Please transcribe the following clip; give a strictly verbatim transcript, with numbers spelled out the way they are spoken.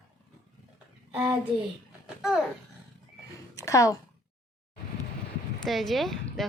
আদে। খাও। তো এই যে।